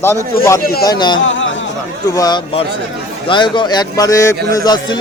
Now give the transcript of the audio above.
দাম একটু বাড়তি, তাই না? একটু বাড়ছে। যাই হোক, একবারে কমে যাচ্ছিল।